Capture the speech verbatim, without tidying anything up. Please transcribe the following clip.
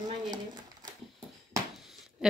Ben geleyim.